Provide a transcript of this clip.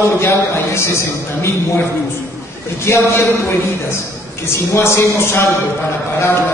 Ya al país 60.000 muertos y que ha abierto heridas que si no hacemos algo para parar la